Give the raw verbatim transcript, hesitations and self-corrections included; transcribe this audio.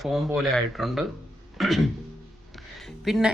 Form പോലെ ആയിട്ടുണ്ട്. പിന്നെ.